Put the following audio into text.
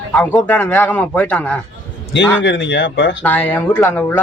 அவன் கூப்பிட்டா நான் வேகமாக போயிட்டாங்க. நீங்க எங்க இருந்தீங்க அப்ப? நான் என் வீட்டில் அங்கே உள்ள.